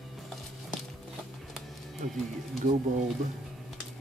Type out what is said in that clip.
Of the GoBulb.